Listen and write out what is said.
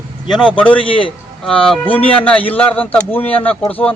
ಏನೋ ಬಡವರಿಗೆ ಭೂಮಿಯನ್ನು ಇಲ್ಲಾರ್ದಂಥ ಭೂಮಿಯನ್ನು ಕೊಡಿಸುವಂಥ.